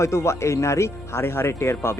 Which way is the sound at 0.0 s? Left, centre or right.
Left.